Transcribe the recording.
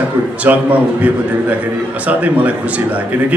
जगमा उभिएको देख्दाखेरि असाध्यै मलाई खुसी लाग्यो, किनकि।